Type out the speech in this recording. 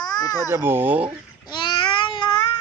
কোথায় যাব?